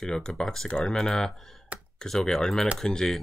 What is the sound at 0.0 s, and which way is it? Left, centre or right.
Speech, centre.